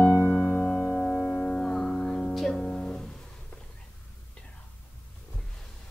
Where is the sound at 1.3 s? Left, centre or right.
Centre.